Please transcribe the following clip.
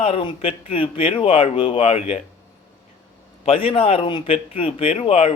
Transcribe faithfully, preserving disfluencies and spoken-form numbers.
பெற்று பெருவாழ்வு வாழ்க. பதினாறும் பெற்று பெருவாழ்வு.